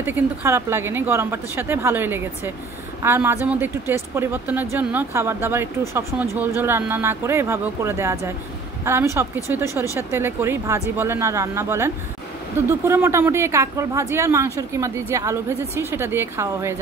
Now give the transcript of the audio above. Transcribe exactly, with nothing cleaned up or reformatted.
কিন্তু খারাপ লাগেনি, গরম ভাতের সাথে ভালোই লেগেছে। আর মাঝে মধ্যে একটু টেস্ট পরিবর্তনের জন্য খাবার দাবার একটু সবসময় ঝোল ঝোল রান্না না করে এভাবেও করে দেওয়া যায়। আর আমি সব কিছুই তো সরিষার তেলে করি, ভাজি বলেন আর রান্না বলেন। তো দুপুরে মোটামুটি এই কাঁকরোল ভাজি আর মাংসের কিমা দিয়ে যে আলু ভেজেছি সেটা দিয়ে খাওয়া হয়ে যায়।